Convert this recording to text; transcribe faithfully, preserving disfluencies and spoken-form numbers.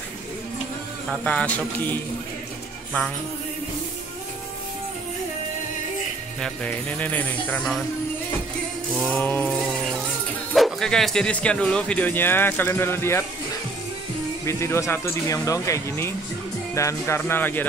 Tata Shoki Mang. Lihat deh, ini, ini, ini, ini keren banget. Wow. Oke guys, jadi sekian dulu videonya. Kalian udah lihat B T dua puluh satu di Myeongdong kayak gini. Dan karena lagi ada